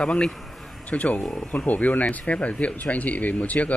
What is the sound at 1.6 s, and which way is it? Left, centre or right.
Speech, left.